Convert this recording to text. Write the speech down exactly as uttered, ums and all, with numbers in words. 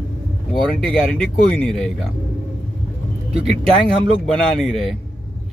Warranty guarantee कोई नहीं रहेगा, क्योंकि टैंक हम लोग बना नहीं रहे।